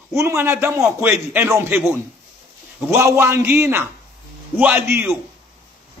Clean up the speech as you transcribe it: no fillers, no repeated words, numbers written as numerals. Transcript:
Unu mwanadamu wa kweli, endo mpepvoni. Pvwa wangina, walio.